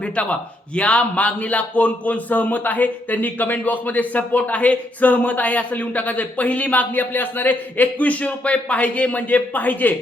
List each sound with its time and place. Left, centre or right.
0.0 s a man's voice: left